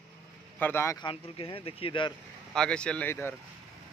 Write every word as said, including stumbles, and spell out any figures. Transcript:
फरदाना खानपुर के हैं। देखिए इधर आगे चल रहे इधर।